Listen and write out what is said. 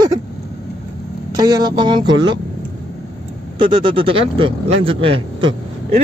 Kayak lapangan golf. Tuh, tuh, tuh, tuh, tuh kan tuh, lanjut ya. Tuh. Ini.